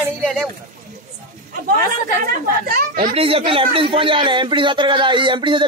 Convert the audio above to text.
MPTC చెప్పింది, MPTC phone చేయాలి. MPTC వస్తారు కదా, ఈ ఎంపీటీసీ.